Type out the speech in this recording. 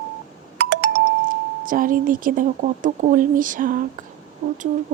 চারিদিকে দেখো কত কলমি শাক, প্রচুর।